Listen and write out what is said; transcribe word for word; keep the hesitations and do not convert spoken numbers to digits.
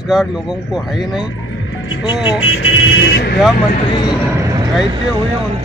रोजगार लोगों को है ही नहीं, तो गृह मंत्री रहते हुए उन।